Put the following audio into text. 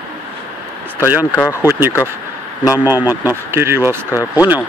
Стоянка охотников на мамонтов, Кирилловская, понял?